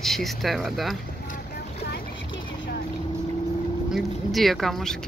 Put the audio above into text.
Чистая вода. Где камушки?